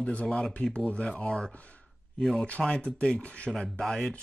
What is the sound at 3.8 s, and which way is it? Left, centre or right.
Speech, centre.